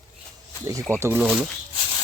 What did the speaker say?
দেখি কতগুলো হলো।